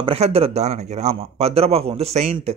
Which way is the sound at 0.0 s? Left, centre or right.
Right.